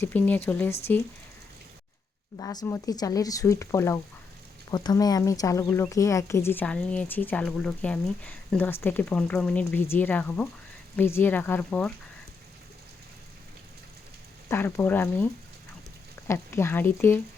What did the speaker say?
Recipe নিয়ে চলে এসেছি, বাসমতি চালের সুইট পোলাও। প্রথমে আমি চালগুলোকে 1 কেজি চাল নিয়েছি। চালগুলোকে আমি 10 থেকে 15 মিনিট ভিজিয়ে রাখবো। ভিজিয়ে রাখার পর তারপর আমি একটি হাঁড়িতে।